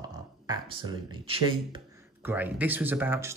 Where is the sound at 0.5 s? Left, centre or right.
Centre.